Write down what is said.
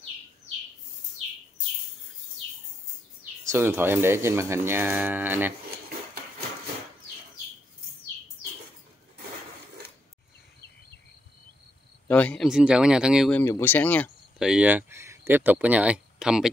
Số điện thoại em để trên màn hình nha anh em. Rồi em xin chào cả nhà thân yêu của em vào buổi sáng nha. Thì tiếp tục cả nhà ơi, thăm.